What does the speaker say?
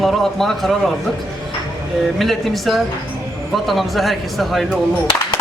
Atmaya karar aldık. Milletimize, vatanımıza, herkese hayırlı uğurlu olsun.